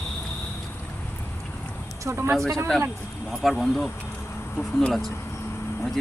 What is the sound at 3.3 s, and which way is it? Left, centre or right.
Speech, centre.